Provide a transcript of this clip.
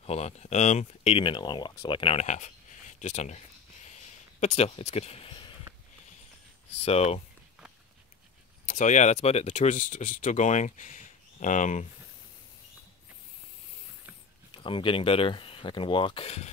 Hold on. 80-minute long walk, so like an hour and a half, just under. But still, it's good. So yeah, that's about it. The tours are still going. I'm getting better. I can walk.